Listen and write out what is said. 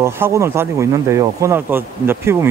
학원을 다니고 있는데요. 그날 또 이제 피부.